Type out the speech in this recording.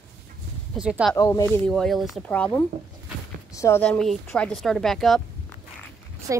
Because we thought, oh, maybe the oil is the problem. So then we tried to start it back up. Same.